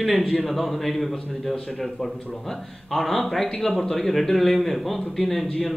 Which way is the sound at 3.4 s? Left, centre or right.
Centre.